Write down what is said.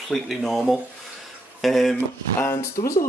Completely normal. And there was a